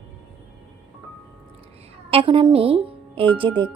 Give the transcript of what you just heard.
এখন আমি এই যে।